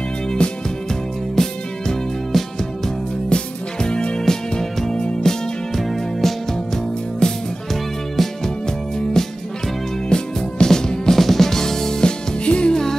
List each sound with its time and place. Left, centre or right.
0.4 s music: left
1.3 s music: centre
2.3 s music: centre
3.3 s music: left
4.2 s music: centre
5.8 s music: centre
7.2 s music: centre
8.2 s music: centre
12.0 s music: left